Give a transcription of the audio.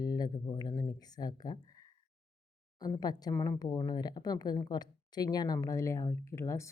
നല്ലതുപോലെ ഒന്ന് മിക്സാക്കുക, ഒന്ന് പച്ചമണം പോകണ വരെ. അപ്പോൾ നമുക്കതിന് കുറച്ച് കഴിഞ്ഞാൽ നമ്മളതിലേക്കുള്ള.